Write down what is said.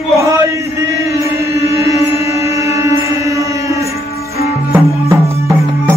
বহাইছি।